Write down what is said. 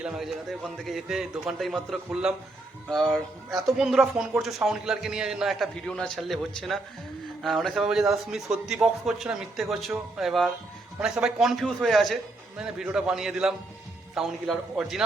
এক জায়গাতে, ওখান থেকে এসে দোকানটাই মাত্র খুললাম। আর এত বন্ধুরা ফোন করছো সাউন্ড কিলারকে নিয়ে, না একটা ভিডিও না ছাড়লে হচ্ছে না। অনেক সময় বলছে দাদা তুমি সত্যি বক্স করছো না মিথ্যে করছো। এবার অনেক সবাই কনফিউজ হয়ে আছে, মানে ভিডিওটা বানিয়ে দিলাম সাউন্ড কিলার অরিজিনাল।